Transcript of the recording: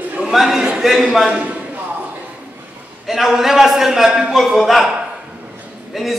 Your money is dirty money. And I will never sell my people for that. And it's